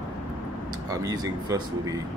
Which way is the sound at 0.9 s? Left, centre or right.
Centre.